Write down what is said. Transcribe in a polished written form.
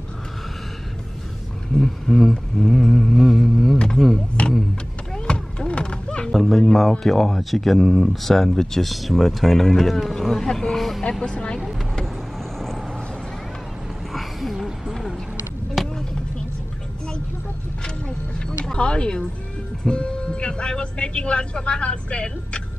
តែមិញមកគេអស់ chicken sandwiches មើលថ្ងៃហ្នឹងមាន Apple slice. And I took a picture of my first one. Call you. Because I was making lunch for my husband.